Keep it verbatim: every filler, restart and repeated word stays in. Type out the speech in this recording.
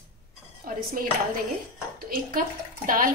और इसमें ये डाल देंगे। तो एक कप दाल।